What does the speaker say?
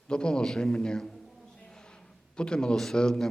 Допоможи мені бути милосердним.